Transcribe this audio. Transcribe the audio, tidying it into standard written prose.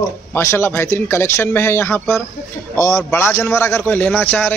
माशाल्लाह बेहतरीन कलेक्शन में है यहाँ पर। और बड़ा जानवर अगर कोई लेना चाह रहे।